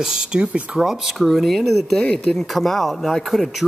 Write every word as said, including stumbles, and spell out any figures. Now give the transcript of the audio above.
A stupid grub screw, and at the end of the day, it didn't come out. Now I could have drilled.